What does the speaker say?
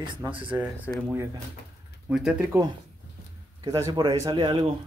No, si se ve muy acá. Muy tétrico. ¿Qué tal si por ahí sale algo?